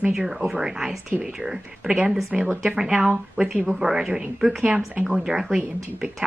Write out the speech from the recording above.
major over an IST major. But again, this may look different now with people who are graduating boot camps and going directly into big tech.